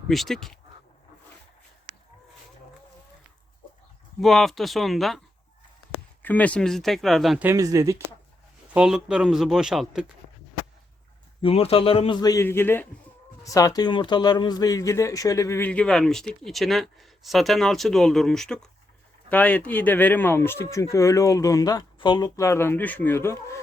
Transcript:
Çekmiştik. Bu hafta sonunda kümesimizi tekrardan temizledik. Folluklarımızı boşalttık. Yumurtalarımızla ilgili, sahte yumurtalarımızla ilgili şöyle bir bilgi vermiştik. İçine saten alçı doldurmuştuk. Gayet iyi de verim almıştık. Çünkü öyle olduğunda folluklardan düşmüyordu.